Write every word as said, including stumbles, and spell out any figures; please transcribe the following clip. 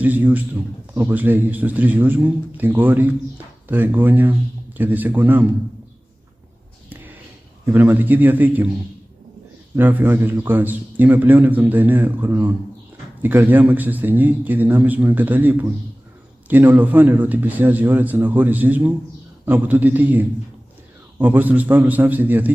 Τρεις γιους του, όπως λέγει, στους τρεις γιους μου, την κόρη, τα εγγόνια και τις εγγονά μου. Η Πνευματική Διαθήκη μου, γράφει ο Άγιος Λουκάς, είμαι πλέον εβδομήντα εννέα χρονών. Η καρδιά μου εξασθενεί και οι δυνάμεις μου εγκαταλείπουν. Και είναι ολοφάνερο ότι πλησιάζει η ώρα της αναχώρησής μου από τούτη τη γη. Ο Απόστολος Παύλος άφησε διαθήκη.